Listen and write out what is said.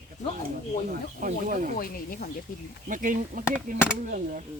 เนื้อโคยเนื้อโคยเนื้อโคยนี่ของเจ๊พิน มากินเมื่อกี้กินไม่รู้เรื่องเลย